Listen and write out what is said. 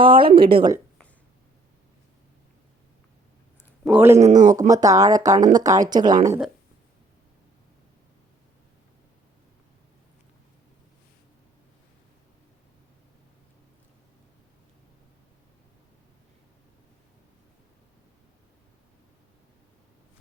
വീടുകൾ. മുകളിൽ നിന്ന് നോക്കുമ്പോൾ താഴെ കാണുന്ന കാഴ്ചകളാണിത്.